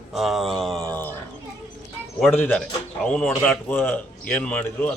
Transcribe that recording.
ಹೊಡೆದಿದ್ದಾರೆ. ಅವನು ಹೊಡೆದಾಟ್ಕೋ ಏನು ಮಾಡಿದರು.